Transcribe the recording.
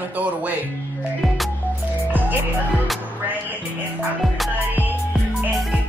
Throw it away. Get a little ragged as I cut it, and.